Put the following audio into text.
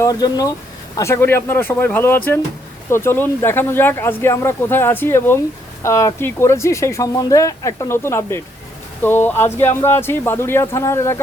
দেওয়ার জন্য। আশা করি আপনারা সবাই ভালো আছেন। তো চলুন দেখানো যাক আজকে আমরা কোথায় আছি এবং কি করেছি সেই সম্বন্ধে একটা নতুন আপডেট। তো আজকে আমরা আছি বাদুড়িয়া থানার এলাকা।